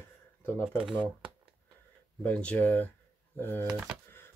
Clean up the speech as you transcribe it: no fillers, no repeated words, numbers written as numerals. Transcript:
To na pewno będzie.